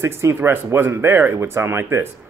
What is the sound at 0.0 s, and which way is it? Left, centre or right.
Speech, right.